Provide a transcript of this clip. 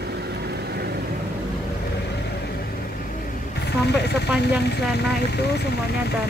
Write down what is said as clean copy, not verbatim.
Sampai sepanjang sana itu semuanya.